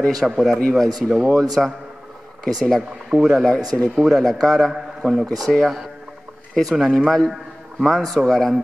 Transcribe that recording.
Ella por arriba del silobolsa, que se le cubra la cara con lo que sea. Es un animal manso, garantía.